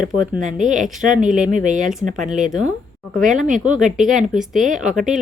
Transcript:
సరిపోతుందండి. ఎక్స్ట్రా నీళ్ళేమీ వేయాల్సిన పని లేదు. ఒకవేళ మీకు గట్టిగా అనిపిస్తే 1